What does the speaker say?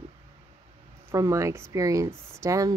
from my experience, stem